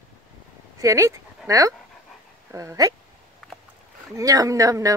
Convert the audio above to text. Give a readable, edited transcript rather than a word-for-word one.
See you neat? No? Hey. Nom nom nom.